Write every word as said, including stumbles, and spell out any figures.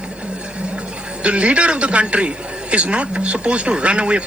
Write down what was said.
The leader of the country is not supposed to run away.